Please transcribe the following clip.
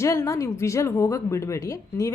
ವಿಷಲ್ನ ನೀವು ವಿಷಲ್ ಹೋಗೋಕೆ ಬಿಡಬೇಡಿ. ನೀವೇ.